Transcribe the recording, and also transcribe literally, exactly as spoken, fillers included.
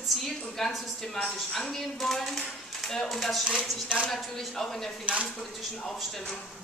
Gezielt und ganz systematisch angehen wollen. Und das schlägt sich dann natürlich auch in der finanzpolitischen Aufstellung.